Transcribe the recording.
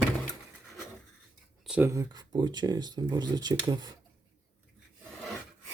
Cewek w płycie, jestem bardzo ciekaw.